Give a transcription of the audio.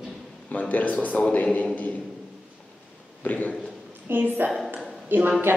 Manter a sua saúde ainda em dia. Obrigado. Exato. E não quero.